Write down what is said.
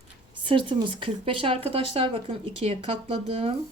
Sırtımız 45 arkadaşlar. Bakın ikiye katladım.